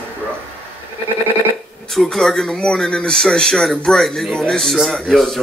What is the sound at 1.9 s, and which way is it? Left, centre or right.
A man's voice, centre.